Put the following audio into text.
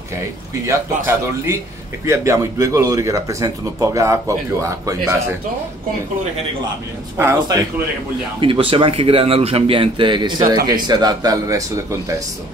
Ok, quindi ha toccato lì e qui abbiamo i due colori che rappresentano poca acqua o più acqua in base. Con un colore che è regolabile, si può impostare il colore che vogliamo. Quindi possiamo anche creare una luce ambiente che si adatta al resto del contesto.